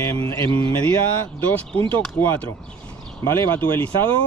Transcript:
En medida 2.4, ¿vale? Va tubelizado.